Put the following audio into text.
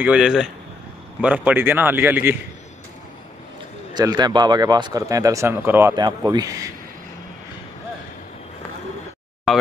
की वजह से बर्फ पड़ी थी ना हल्की हल्की। चलते हैं बाबा के पास, करते हैं दर्शन, करवाते हैं आपको भी।